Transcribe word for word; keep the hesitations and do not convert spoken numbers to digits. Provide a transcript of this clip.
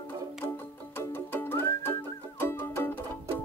(no speech)